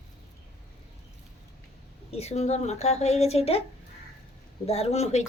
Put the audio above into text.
কি সুন্দর মাখা হয়ে গেছে, এটা দারুণ হয়েছে।